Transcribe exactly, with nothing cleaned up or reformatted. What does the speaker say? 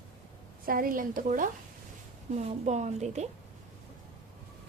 Sari length కూడా బాగుంది ఇది.